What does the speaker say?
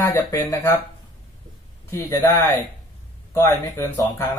น่าจะเป็นนะครับ ที่จะได้ ก้อยไม่เกิน2 ครั้ง